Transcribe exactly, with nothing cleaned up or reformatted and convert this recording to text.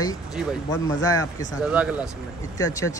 जी भाई। बहुत मज़ा आया आपके साथ। जज़ाकल्लाह। इतने अच्छे अच्छे।